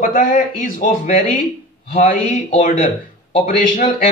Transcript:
पता है is of very high order. Operational।